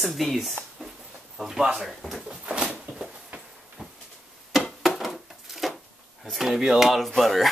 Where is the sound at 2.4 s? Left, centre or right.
Centre.